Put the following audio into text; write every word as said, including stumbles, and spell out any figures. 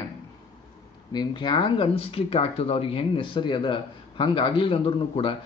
ನಿಮ್ಗೆ ಹ್ಯಾಂಗೆ ಅನಿಸ್ಲಿಕ್ಕೆ ಆಗ್ತದೆ, ಅವ್ರಿಗೆ ಹೆಂಗೆ ನೆಸರಿ ಅದ, ಹಂಗೆ ಆಗಲಿಲ್ಲ ಅಂದ್ರೂ ಕೂಡ.